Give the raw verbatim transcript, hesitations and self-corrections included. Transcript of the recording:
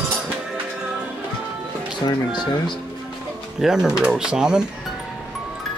Simon Says. Yeah, I remember old Simon.